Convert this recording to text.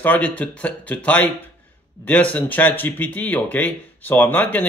Started to type this in ChatGPT, okay? So I'm not going to